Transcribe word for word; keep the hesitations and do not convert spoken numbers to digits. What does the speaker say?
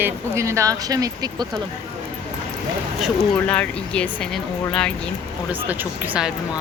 Evet, bugünü de akşam ettik bakalım. Şu Uğurlar, İ G S'nin Uğurlar Giyim. Orası da çok güzel bir mağaza.